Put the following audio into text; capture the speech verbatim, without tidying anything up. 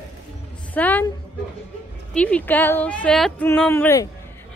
Santificado sea tu nombre.